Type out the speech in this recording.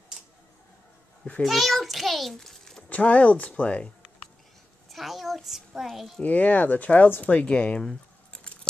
Your favorite? Child's Game. Child's Play. Child's Play. Yeah, the Child's Play game.